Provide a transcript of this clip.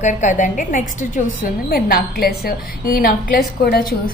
కదండి. నెక్స్ట్ చూస్తుంది మీరు నెక్లెస్. ఈ నెక్లెస్ కూడా.